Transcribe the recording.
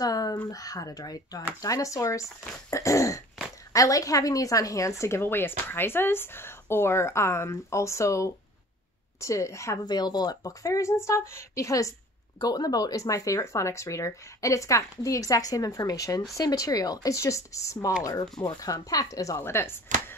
How to Draw Dinosaurs. I like having these on hands to give away as prizes or also to have available at book fairs and stuff, because Goat in the Boat is my favorite phonics reader, and it's got the exact same information, same material. It's just smaller, more compact is all it is.